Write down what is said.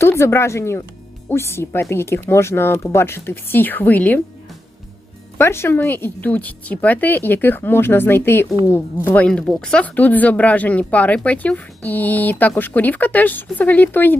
Тут зображені усі пети, яких можна побачити в цій хвилі. Першими йдуть ті пети, яких можна знайти у блайндбоксах. Тут зображені пари петів, і також корівка теж взагалі то.